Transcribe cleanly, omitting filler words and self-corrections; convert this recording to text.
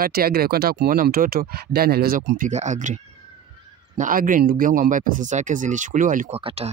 Wakati Aggrey alikuwa anataka kumuona mtoto, Dan aliweza kumpiga Aggrey. Na Aggrey ni ndugu yangu ambaye pesa zake zilichukuliwa, alikuwa Qatar.